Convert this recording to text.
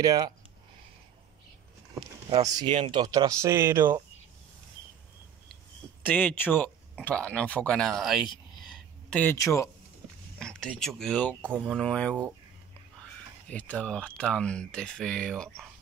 Asientos trasero, techo, no enfoca nada ahí. Techo quedó como nuevo. Está bastante feo.